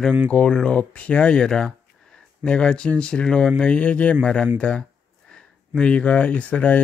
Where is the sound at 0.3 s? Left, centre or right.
Centre.